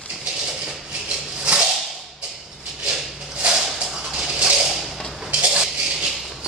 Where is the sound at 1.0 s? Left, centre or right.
Right.